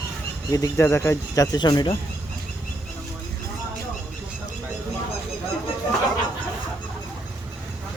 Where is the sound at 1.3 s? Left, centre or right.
Left.